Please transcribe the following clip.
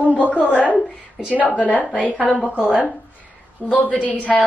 Unbuckle them, which you're not gonna, but you can unbuckle them. Love the detail.